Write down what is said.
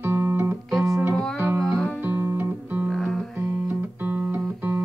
Get some more of 'em.